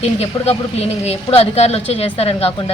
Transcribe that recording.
దీనికి ఎప్పటికప్పుడు క్లీనింగ్, ఎప్పుడు అధికారులు వచ్చే చేస్తారని కాకుండా.